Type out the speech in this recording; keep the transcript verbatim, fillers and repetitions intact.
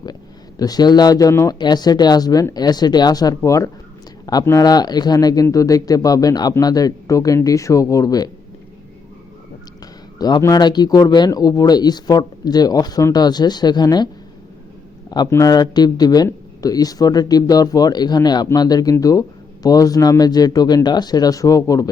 তো সেল দেওয়ার জন্য অ্যাসেটে আসবেন। অ্যাসেটে আসার পর আপনারা এখানে কিন্তু দেখতে পাবেন আপনাদের টোকেনটি শো করবে। তো আপনারা কি করবেন, উপরে স্পট যে অপশনটা আছে সেখানে আপনারা টিপ দিবেন। তো স্পটে টিপ দেওয়ার পর এখানে আপনাদের কিন্তু পজ নামে যে টোকেনটা সেটা শো করবে।